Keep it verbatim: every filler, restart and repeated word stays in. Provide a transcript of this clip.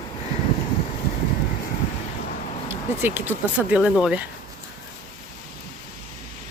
Дивіться, які тут насадили нові.